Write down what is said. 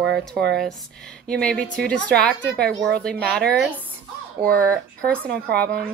Taurus. You may be too distracted by worldly matters or personal problems.